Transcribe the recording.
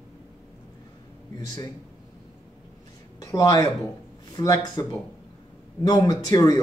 You see? Pliable, flexible, no material.